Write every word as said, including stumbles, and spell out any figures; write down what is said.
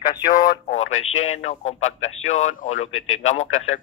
O relleno, compactación o lo que tengamos que hacer.